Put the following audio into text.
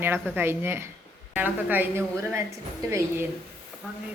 പണികളൊക്കെ കഴിഞ്ഞ് ഊര് നനച്ചിട്ട് വെയ്യേന്നു. അപ്പം അങ്ങനെ.